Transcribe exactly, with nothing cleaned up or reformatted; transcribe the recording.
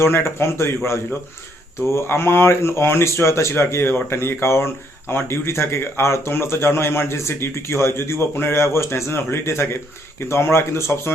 ধরনের একটা ফর্ম তৈরি করা হয়েছিল। তো আমার অনিশ্চয়তা ছিল আর কি এই ব্যাপারটা নিয়ে, কারণ আমার ডিউটি থাকে, আর তোমরা তো জানো এমার্জেন্সি ডিউটি কী হয়। যদিও বা পনেরোই August national holiday থাকে, কিন্তু আমরা কিন্তু সবসময়।